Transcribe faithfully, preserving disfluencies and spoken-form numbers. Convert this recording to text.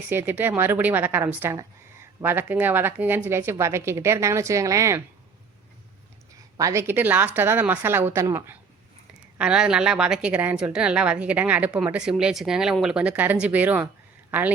சேர்த்துட்டு மறுபடியும் வதக்க ஆரம்பிச்சிட்டாங்க. வதக்குங்க வதக்குங்கன்னு சொல்லியாச்சு. வதக்கிக்கிட்டே இருந்தாங்கன்னு வச்சுக்கோங்களேன். வதக்கிட்டு லாஸ்ட்டாக தான் அந்த மசாலா ஊற்றணுமா. அதனால் அது நல்லா வதக்கிக்கிறேன்னு சொல்லிட்டு நல்லா வதக்கிக்கிட்டாங்க. அடுப்பை மட்டும் சிம்லேயே வச்சுக்கோங்களேன், உங்களுக்கு வந்து கரிஞ்சு போயிடும். அதனால்.